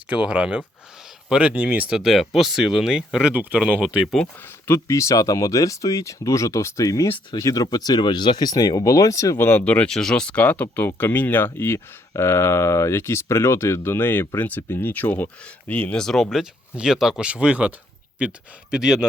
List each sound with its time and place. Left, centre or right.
0.1 s speech: centre
2.0 s speech: centre
4.4 s speech: left
6.8 s speech: left
9.4 s speech: left
9.9 s speech: centre
16.0 s speech: centre
16.3 s speech: centre